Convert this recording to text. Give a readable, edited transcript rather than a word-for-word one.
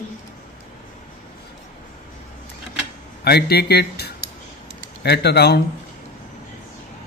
I take it at around